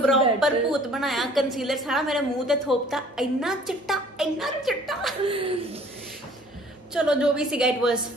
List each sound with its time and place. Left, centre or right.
0.4 s a woman's voice: centre
5.2 s speech: centre
6.9 s a woman's voice: centre